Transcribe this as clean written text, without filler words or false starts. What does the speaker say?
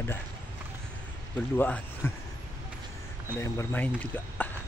Ada berduaan. Ada yang bermain juga.